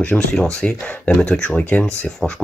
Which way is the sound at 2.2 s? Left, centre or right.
Centre.